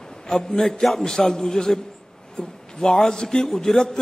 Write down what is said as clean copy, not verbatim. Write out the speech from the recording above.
अब मैं क्या मिसाल दूं, जैसे वाज की उजरत।